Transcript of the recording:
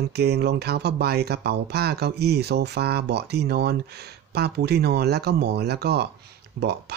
างเกงรองเท้าผ้าใบกระเป๋าผ้าเก้าอี้โซฟาเบาะที่นอนผ้าปูที่นอนแล้วก็หมอนแล้วก็เบาะ